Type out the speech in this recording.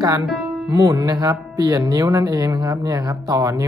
การหมุนนะครับ เปลี่ยนนิ้วนั่นเองนะครับเนี่ยครับต่อนิ้ว